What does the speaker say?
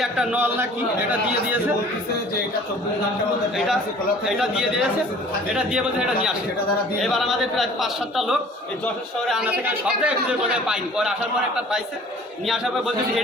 একটা নল নাকি এটা দিয়ে দিয়েছে, এটা দিয়ে দিয়েছে, এটা দিয়ে বলছে এটা নিয়ে আসে। এবার আমাদের প্রায় 5-7টা লোক এই যশোর শহরে আনা থেকে সব জায়গায় খুঁজে কোথায় পাইনি। পরে আসার পরে একটা পাইছে, নিয়ে আসার পর বলতেছে।